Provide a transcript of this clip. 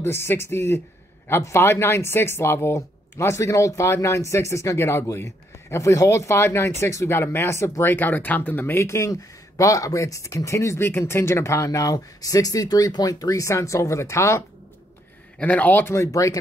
The 60 at 596 level. Unless we can hold 596, it's going to get ugly. If we hold 596, we've got a massive breakout attempt in the making, but it continues to be contingent upon now 63.3 cents over the top, and then ultimately breaking.